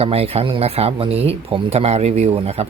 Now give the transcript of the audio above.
กลับมาอีกครั้งหนึ่งนะครับ วันนี้ผมจะมารีวิวนะครับ